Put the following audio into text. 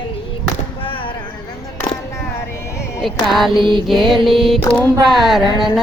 કુંભારણ રંગલાલા રે. કાલી ગેલી કુંભારણ.